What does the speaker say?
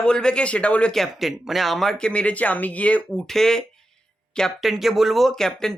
বলবে কে? সেটা বলবে ক্যাপ্টেন। মানে আমাকে মেরেছে, আমি গিয়ে উঠে ক্যাপ্টেনকে বলবো, ক্যাপ্টেন।